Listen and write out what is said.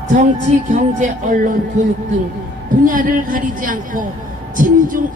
정치, 경제, 언론, 교육 등 분야를 가리지 않고 친중.